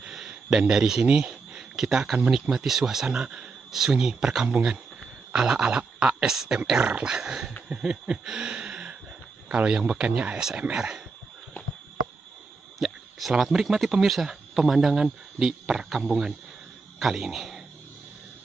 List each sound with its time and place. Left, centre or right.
0.0 s a sound: centre
1.0 s speech: centre
3.1 s speech: centre
7.6 s a sound: centre
9.6 s speech: centre
12.7 s speech: centre